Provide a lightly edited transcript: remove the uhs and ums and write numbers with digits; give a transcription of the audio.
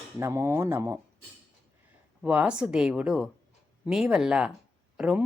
నమో నమో. వాసుదేవుడు మీ వల్ల.